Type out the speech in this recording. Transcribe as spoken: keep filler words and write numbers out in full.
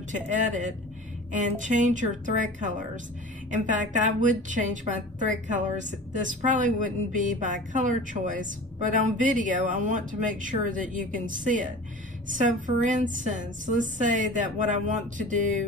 To edit and change your thread colors. In fact, I would change my thread colors. This probably wouldn't be by color choice, but on video, I want to make sure that you can see it. So for instance, let's say that what I want to do